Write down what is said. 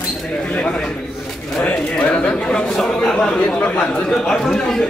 एक लटमा हान्छ नि।